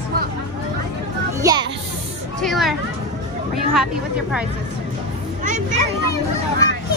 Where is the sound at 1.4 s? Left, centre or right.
Centre.